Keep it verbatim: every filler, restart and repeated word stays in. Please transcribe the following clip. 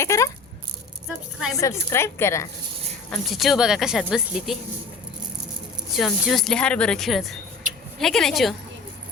काय करा? सबस्क्राईब करा. आमची चिव बघा कशात बसली ती. चिव आमची बसली हरभरं खेळत, आहे का नाही चिव?